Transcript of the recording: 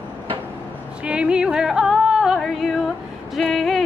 Jamie, where are you? Jamie.